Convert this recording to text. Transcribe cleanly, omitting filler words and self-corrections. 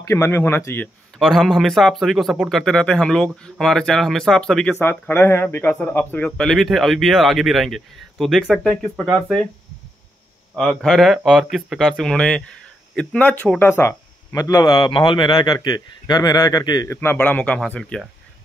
आपके मन में होना चाहिए। और हम हमेशा आप सभी को सपोर्ट करते रहते हैं। हम लोग, हमारे चैनल हमेशा आप सभी के साथ खड़े हैं। विकास सर आप सभी के साथ पहले भी थे, अभी भी है और आगे भी रहेंगे। तो देख सकते हैं किस प्रकार से घर है और किस प्रकार से उन्होंने इतना छोटा सा मतलब माहौल में रह करके, घर में रह करके इतना बड़ा मुकाम हासिल किया।